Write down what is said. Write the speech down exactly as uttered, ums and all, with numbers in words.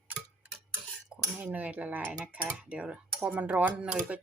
คนให้เนยละลายนะคะ เดี๋ยวพอมันร้อนเนยก็